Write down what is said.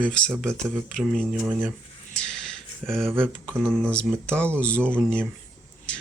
Все бета-випромінювання. Виконана з металу, зовні.